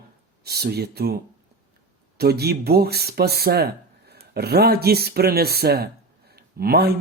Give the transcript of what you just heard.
суєту. Тоді Бог спасе, радість принесе. Май.